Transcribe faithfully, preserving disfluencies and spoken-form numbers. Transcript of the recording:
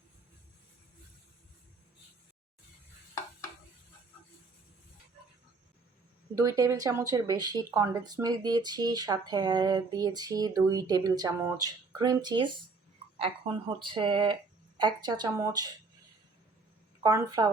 দুই টেবিল চামচের বেশি কনডেন্স মিল্ক দিয়েছি, সাথে দিয়েছি দুই টেবিল চামচ ক্রিম চিজ। এখন হচ্ছে এক চা চামচ কর্নফ্লাওয়ার।